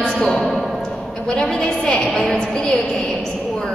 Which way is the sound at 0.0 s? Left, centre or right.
Centre.